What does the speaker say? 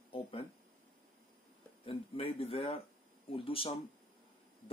open, and maybe there we'll do some.